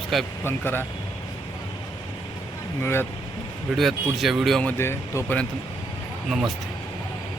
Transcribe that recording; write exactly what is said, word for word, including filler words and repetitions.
Subscribe पण करा. मिळूयात, भेटूयात पुढच्या व्हिडिओमध्ये. तोपर्यंत नमस्ते.